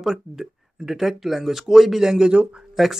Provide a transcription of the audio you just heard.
पर detect language, कोई भी लैंग्वेज हो,